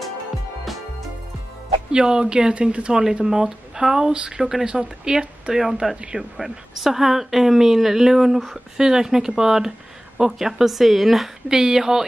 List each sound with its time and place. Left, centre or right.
1.9 s speech: right
3.3 s speech: right
4.6 s speech: right
6.3 s speech: centre
11.4 s speech: centre